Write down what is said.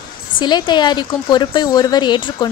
சிலை தயாரிக்கும் பொறுப்பை ஒருவர் ஏற்றுக்.